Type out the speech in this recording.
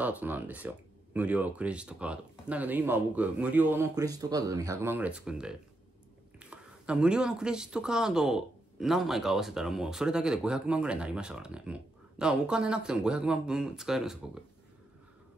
ートなんですよ。無料クレジットカード。だけど今僕、無料のクレジットカードでも100万ぐらいつくんで、無料のクレジットカード何枚か合わせたらもうそれだけで500万ぐらいになりましたからね、もう。だからお金なくても500万分使えるんですよ、僕。